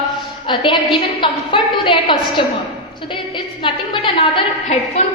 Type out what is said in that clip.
they have given comfort to their customer. So it's nothing but another headphone.